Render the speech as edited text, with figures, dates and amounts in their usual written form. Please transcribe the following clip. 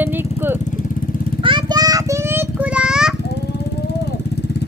Niku. Hati-hati Niku dah. Oh.